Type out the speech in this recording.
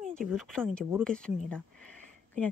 묘속성인지 모르겠습니다. 그냥.